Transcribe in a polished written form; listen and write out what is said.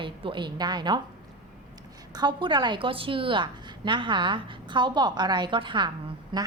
ตัวเองได้เนาะ เขาพูดอะไรก็เชื่อนะคะเขาบอกอะไรก็ทำนะ